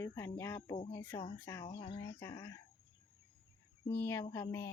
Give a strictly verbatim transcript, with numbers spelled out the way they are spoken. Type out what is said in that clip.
ซื้อพันหญ้าปลูกให้สองสาวค่ะแม่จ๋า เงียบค่ะแม่